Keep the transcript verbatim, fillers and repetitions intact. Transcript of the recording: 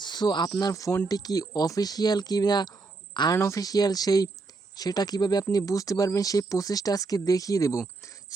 So আপনার ফোনটি কি অফিসিয়াল কি না আনঅফিসিয়াল সেই সেটা কীভাবে আপনি বুঝতে পারবেন, সেই প্রসেসটা আজকে দেখিয়ে দেবো।